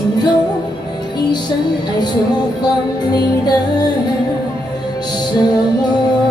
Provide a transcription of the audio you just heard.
容，一生爱错放你的手。